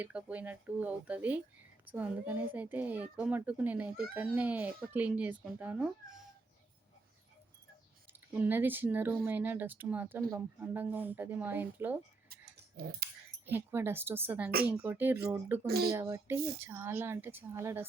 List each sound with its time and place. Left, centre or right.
0.0 s speech: centre
8.4 s speech: centre
12.3 s a sound: right
13.4 s speech: centre
15.6 s speech: right
15.9 s speech: centre